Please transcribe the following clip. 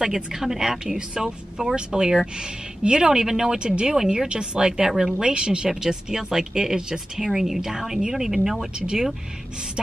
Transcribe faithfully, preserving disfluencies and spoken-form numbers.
Like it's coming after you so forcefully, or you don't even know what to do, and you're just like, that relationship just feels like it is just tearing you down and you don't even know what to do. Stop.